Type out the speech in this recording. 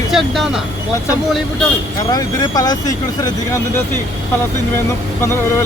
ചെണ്ടാന്നാ മൊത്തം ബോളിവുഡാണ്. കാരണം ഇതിന് പല സീക്വൻസ് രജനീകാന്തിന്റെ പല സിനിമയെന്നും വന്ന ഒരു.